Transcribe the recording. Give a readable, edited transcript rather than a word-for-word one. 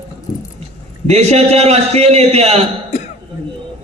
देशाच्या राष्ट्रीय नेत्या.